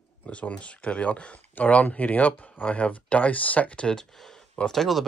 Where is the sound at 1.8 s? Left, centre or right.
Left.